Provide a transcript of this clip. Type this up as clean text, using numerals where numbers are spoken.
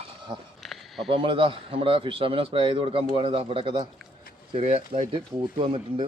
അപ്പോൾ നമ്മളിതാ നമ്മുടെ fish amino spray ചെയ്ത് കൊടുക്കാൻ പോവാണ്. ഇതാ ഇവിടെയൊക്കെ ഇതാ ചെറിയ ഇതായിട്ട് പൂത്ത് വന്നിട്ടുണ്ട്.